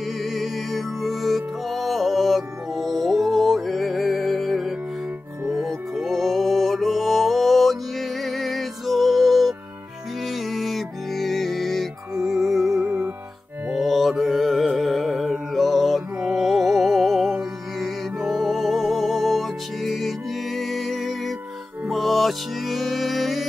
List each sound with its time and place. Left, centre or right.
0.2 s music: centre
12.8 s music: right
13.7 s music: centre